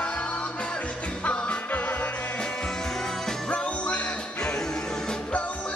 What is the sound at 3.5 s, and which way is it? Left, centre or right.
Music, left.